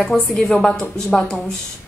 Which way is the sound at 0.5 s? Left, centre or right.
Centre.